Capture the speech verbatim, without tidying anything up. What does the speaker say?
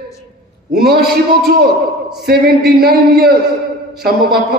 উনআশি বছর, seventy nine years. সাম্য।